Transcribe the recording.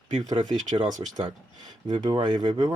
1500 раз ось так. Вибиває, вибиває.